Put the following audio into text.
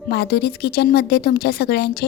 माधुरीज किचनमध्ये तुमच्या सगळ्यांचे.